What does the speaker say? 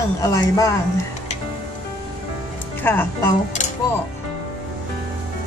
อะไรบ้าง ค่ะเราก็